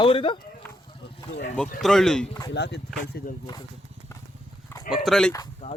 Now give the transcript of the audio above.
ಊರಿದು? Bhaktarahalli. Bhaktarahalli.